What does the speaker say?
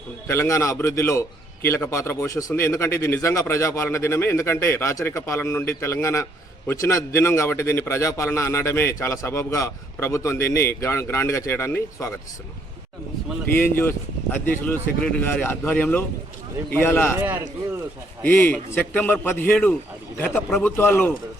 తెలంగాణ అభివృద్ధిలో కీలక పాత్ర పోషిస్తుంది. ఎందుకంటే ఇది నిజంగా ప్రజాపాలన దినమే. ఎందుకంటే రాచరిక పాలన నుండి తెలంగాణ వచ్చిన దినం కాబట్టి దీన్ని ప్రజాపాలన అనడమే చాలా సబబుగా ప్రభుత్వం దీన్ని గ్రాండ్గా చేయడాన్ని స్వాగతిస్తున్నాం. టీఎన్జీఓ అధ్యక్షులు సెక్రటరీ గారి ఆధ్వర్యంలో ఇవాళ ఈ సెప్టెంబర్ 17 గత ప్రభుత్వాల్లో